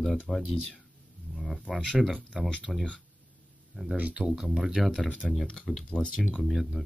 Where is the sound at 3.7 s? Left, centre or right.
Right.